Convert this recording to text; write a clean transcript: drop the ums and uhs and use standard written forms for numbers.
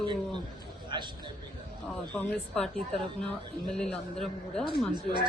Congress party తరఫున ఎమ్మెల్యేలు అందరం కూడా మంత్రి.